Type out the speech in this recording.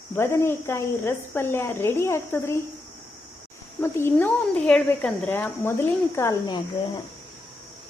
ಬದನೆಕಾಯಿ ರಸ್ ಪಲ್ಯ ರೆಡಿ ಆಗ್ತದ್ರಿ. ಮತ್ತು ಇನ್ನೂ ಒಂದು ಹೇಳ್ಬೇಕಂದ್ರೆ, ಮೊದಲಿನ ಕಾಲನ್ಯಾಗ.